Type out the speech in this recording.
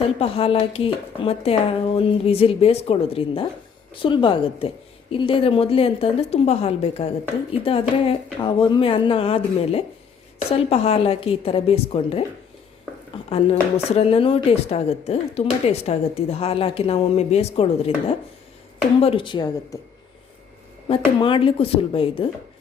ಸ್ವಲ್ಪ ಹಾಲಾಕಿ ಮತ್ತೆ ಒಂದು ವಿಸಿಲ್ ಬೇಯಿಸ್ಕೊಳ್ಳೋದ್ರಿಂದ ಸುಲಭ ಆಗುತ್ತೆ. ಇಲ್ಲದೇ ಇದ್ದರೆ ಮೊದಲೇ ಅಂತಂದರೆ ತುಂಬ ಹಾಲು ಬೇಕಾಗುತ್ತೆ. ಇದಾದರೆ ಒಮ್ಮೆ ಅನ್ನ ಆದಮೇಲೆ ಸ್ವಲ್ಪ ಹಾಲು ಹಾಕಿ ಈ ಥರ ಬೇಯಿಸ್ಕೊಂಡ್ರೆ ಅನ್ನ ಮೊಸರನ್ನನೂ ಟೇಸ್ಟ್ ಆಗುತ್ತೆ, ತುಂಬ ಟೇಸ್ಟ್ ಆಗುತ್ತೆ. ಇದು ಹಾಲು ಹಾಕಿ ನಾವು ಒಮ್ಮೆ ಬೇಯಿಸ್ಕೊಳ್ಳೋದ್ರಿಂದ ತುಂಬ ರುಚಿಯಾಗುತ್ತೆ ಮತ್ತು ಮಾಡಲಿಕ್ಕೂ ಸುಲಭ ಇದು.